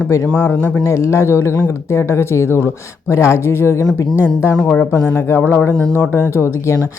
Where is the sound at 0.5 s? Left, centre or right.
Left.